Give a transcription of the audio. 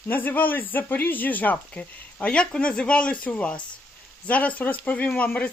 Називались в Запоріжжі жабки. А як називались у вас? Зараз розповім вам.